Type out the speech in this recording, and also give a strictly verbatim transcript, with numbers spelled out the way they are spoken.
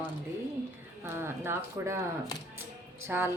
ఉంది. నాకు కూడా చాలా.